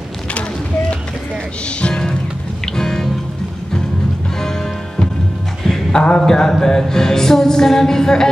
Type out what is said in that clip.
If they're I've got that James. So it's gonna be forever.